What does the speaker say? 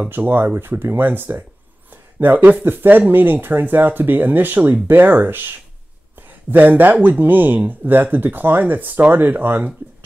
July, which would be Wednesday. Now, if the Fed meeting turns out to be initially bearish, then that would mean that the decline that started on